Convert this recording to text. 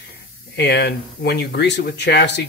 And when you grease it with chassis